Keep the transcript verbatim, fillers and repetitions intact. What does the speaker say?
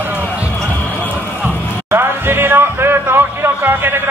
だんじりのルートを広く開けてください。